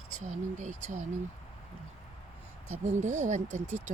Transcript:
ช่อหนึ่งได้อีกช่อหนึ่ง ถ้าเบิ่งเด้อวันจันทร์ที่จ